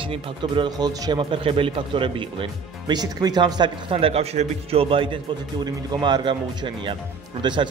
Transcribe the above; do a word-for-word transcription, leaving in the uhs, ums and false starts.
ისინი ფაქტობრივად მხოლოდ შემაფერხებელი ფაქტორები იყვნენ. მისი თქმით, ამ საკითხთან დაკავშირებით ჯო ბაიდენს პოზიტიური მიდგომა არ გამოუჩენია, როდესაც.